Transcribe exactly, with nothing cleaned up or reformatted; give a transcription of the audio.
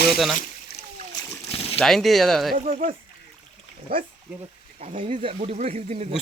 होतं ना, जाईन ते आता. बस बस बस बस. आता हिने बोटी पुढे खिरती.